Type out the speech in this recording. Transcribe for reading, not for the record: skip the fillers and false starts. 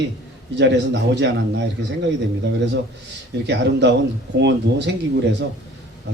이 자리에서 나오지 않았나 이렇게 생각이 됩니다. 그래서 이렇게 아름다운 공원도 생기고 그래서.